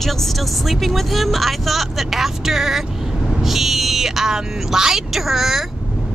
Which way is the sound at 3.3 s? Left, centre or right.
Centre.